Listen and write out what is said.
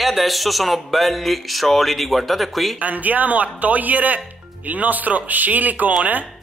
E adesso sono belli solidi, guardate qui. Andiamo a togliere il nostro silicone.